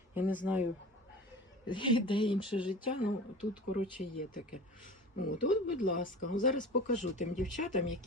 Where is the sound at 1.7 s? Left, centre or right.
Centre.